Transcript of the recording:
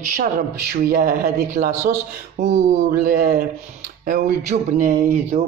تشرب شوية هذيك la sauce والجبن يذوب.